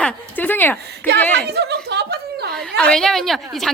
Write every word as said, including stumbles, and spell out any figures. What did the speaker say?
죄송해요. 그게 야, 자기 손목 더 아파지는 거 아니야? 아, 왜냐면요. 이 장.